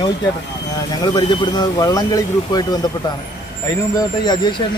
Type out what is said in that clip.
ചേട്ടൻ ഞങ്ങൾ പരിചയപ്പെടുന്നത് വള്ളംകളി ഗ്രൂപ്പുമായിട്ട് ബന്ധപ്പെട്ടാണ്. അതിനു മുമ്പേ തൊട്ട് ഈ അജേഷ് ചേട്ടൻ.